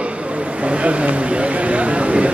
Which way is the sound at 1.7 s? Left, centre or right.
Right.